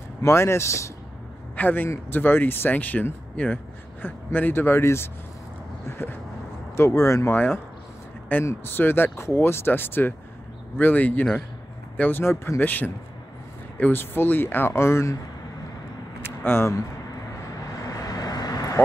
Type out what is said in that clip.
Minus having devotee sanction, you know, many devotees thought we were in Maya, and so that caused us to really, you know, there was no permission. It was fully our own.